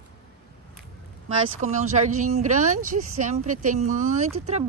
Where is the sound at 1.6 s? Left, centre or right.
Right.